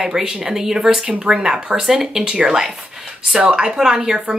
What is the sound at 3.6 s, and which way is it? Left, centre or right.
Speech, right.